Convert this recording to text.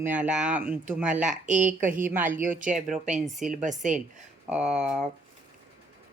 तुम्हाला एक ही मालिओची eyebrow pencil बसेल.